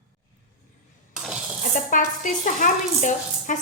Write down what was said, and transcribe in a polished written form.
आता 5 ते 6 मिनटं हा.